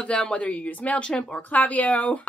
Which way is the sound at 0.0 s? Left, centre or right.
Left.